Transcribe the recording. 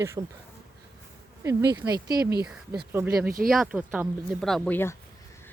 Щоб він міг знайти, міг без проблем. Я то там не брав, бо я.